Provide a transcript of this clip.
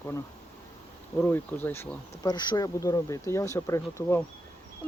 Вона в ройку зайшла. Тепер що я буду робити? Я все приготував.